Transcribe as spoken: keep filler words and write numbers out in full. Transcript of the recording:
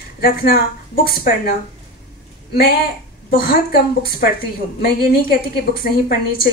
रखना, बुक्स पढ़ना। मैं बहुत कम बुक्स पढ़ती हूँ। मैं ये नहीं कहती कि बुक्स नहीं पढ़नी चाहिए।